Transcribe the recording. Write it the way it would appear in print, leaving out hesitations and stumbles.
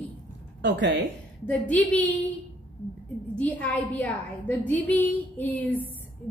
Okay. The DB, DIBI. The DB is